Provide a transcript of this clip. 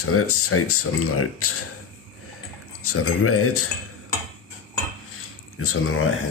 So let's take some note. So the red is on the right hand.